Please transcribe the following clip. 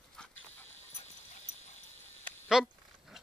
Komm.